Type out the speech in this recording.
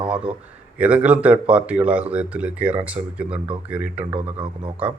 അതോ ഏതെങ്കിലും തേർഡ് പാർട്ടികൾ ആ ഹൃദയത്തിൽ കയറാൻ ശ്രമിക്കുന്നുണ്ടോ, കയറിയിട്ടുണ്ടോ എന്നൊക്കെ നമുക്ക് നോക്കാം.